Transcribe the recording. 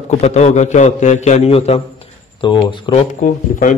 आपको पता होगा क्या होता है क्या नहीं होता। तो स्क्रॉप को डिफाइन।